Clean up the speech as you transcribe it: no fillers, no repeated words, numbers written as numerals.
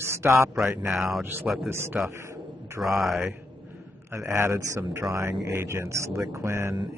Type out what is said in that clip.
Stop right now, just let this stuff dry. I've added some drying agents, Liquin